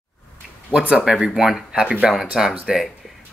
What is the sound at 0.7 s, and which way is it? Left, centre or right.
Speech, centre.